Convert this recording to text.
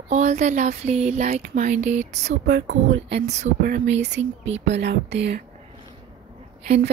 All the lovely, like-minded, super cool and super amazing people out there. And